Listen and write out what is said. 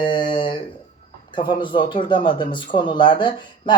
Kafamızda oturtamadığımız konularda.